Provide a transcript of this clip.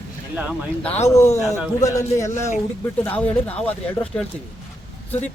ನಾವು ಗೂಗಲಲ್ಲಿ ಎಲ್ಲ ಹುಡುಕ್ಬಿಟ್ಟು ನಾವು ಹೇಳಿ, ನಾವು ಅದ್ರ ಎರಡರಷ್ಟು ಹೇಳ್ತೀವಿ. ಸುದೀಪ್.